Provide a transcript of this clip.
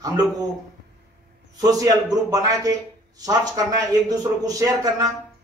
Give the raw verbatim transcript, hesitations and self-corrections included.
हम लोग को सोशल ग्रुप बना के सर्च करना, एक दूसरे को शेयर करना।